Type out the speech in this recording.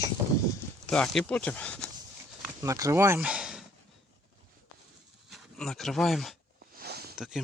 Так, і потім накриваємо. Накриваємо таким.